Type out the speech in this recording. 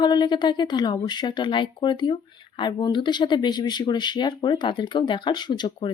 ভালো লেগে থাকে তাহলে অবশ্যই একটা লাইক করে দিও, আর বন্ধুদের সাথে বেশি বেশি করে শেয়ার করে তাদেরকেও দেখার সুযোগ করে।